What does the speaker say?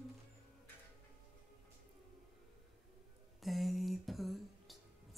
They put.